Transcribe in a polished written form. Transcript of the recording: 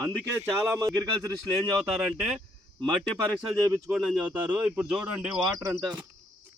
అందుకే చాలా మంది అగ్రికల్చరిస్టులు ఏం చెబుతారంటే మట్టి పరీక్షలు చేయించుకోండి అని చెబుతారు. ఇప్పుడు చూడండి వాటర్ అంతా.